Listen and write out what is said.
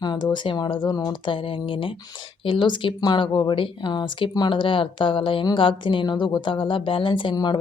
ದೋಸೆ ಮಾಡೋದು ನೋಡ್ತಾಯಿರಿ ಹಂಗೇನೆ. ಎಲ್ಲೂ ಸ್ಕಿಪ್ ಮಾಡೋಕೆ ಹೋಗಬೇಡಿ. ಸ್ಕಿಪ್ ಮಾಡಿದ್ರೆ ಅರ್ಥ ಆಗಲ್ಲ, ಹೆಂಗೆ ಹಾಕ್ತೀನಿ ಅನ್ನೋದು ಗೊತ್ತಾಗಲ್ಲ, ಬ್ಯಾಲೆನ್ಸ್ ಹೆಂಗೆ ಮಾಡಬೇಕು.